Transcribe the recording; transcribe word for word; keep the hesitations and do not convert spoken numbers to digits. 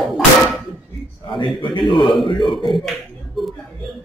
A gente continua no jogo.